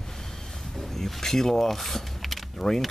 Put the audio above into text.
You peel off the rain